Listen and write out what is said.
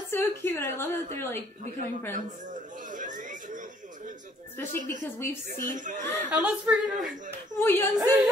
So cute. I love that they're like becoming friends. Especially because we've seen Ella's freaking Wooyoung.